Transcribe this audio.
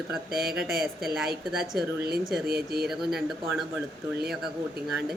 പ്രത്യേക ടേസ്റ്റല്ല. അതിക്കിതാ ചെറുള്ളിയും ചെറിയ ജീരകവും രണ്ട് പോണ വെളുത്തുള്ളിയൊക്കെ കൂട്ടിങ്ങാണ്ട്.